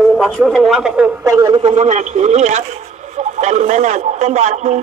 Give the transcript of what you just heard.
Mashuhuda ni hapa kwa hospitali walipomwona akiingia, walimwona kwamba.